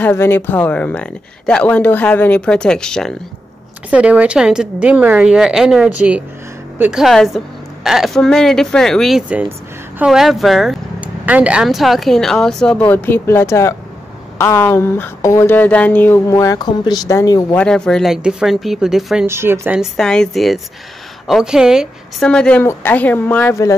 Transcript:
Have any power, man. That one don't have any protection. So they were trying to dimmer your energy because for many different reasons. However, and I'm talking also about people that are older than you, more accomplished than you, whatever, like different people, different shapes and sizes. Okay, some of them I hear marvelous.